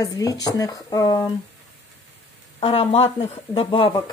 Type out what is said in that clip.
Различных ароматных добавок.